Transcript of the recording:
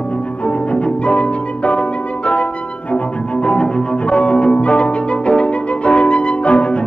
(no speech)